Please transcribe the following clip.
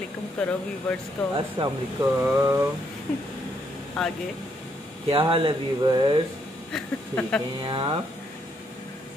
वालेकुम करो व्यूअर्स को। अस्सलाम वालेकुम। आगे। क्या हाल है व्यूअर्स, ठीक हैं आप?